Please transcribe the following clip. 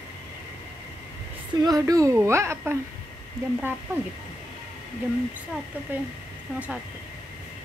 1:30 apa jam berapa gitu, jam 1 apa ya, 12:30.